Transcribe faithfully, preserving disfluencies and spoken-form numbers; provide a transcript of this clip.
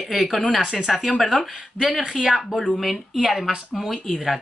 Eh, con una sensación, perdón, de energía, volumen y además muy hidratante.